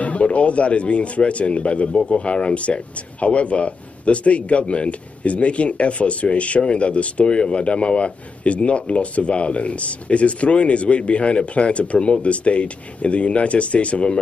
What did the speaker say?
But all that is being threatened by the Boko Haram sect. However, the state government is making efforts to ensuring that the story of Adamawa is not lost to violence. It is throwing its weight behind a plan to promote the state in the United States of America.